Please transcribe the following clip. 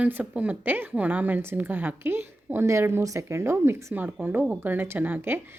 ಸೊಪ್ಪು ಮತ್ತು ಒಣ ಮೆಣಸಿನ್ಕಾಯಿ ಹಾಕಿ ಒಂದು 2-3 ಸೆಕೆಂಡು ಮಿಕ್ಸ್ ಮಾಡಿಕೊಂಡು ಒಗ್ಗರಣೆ ಚೆನ್ನಾಗಿ.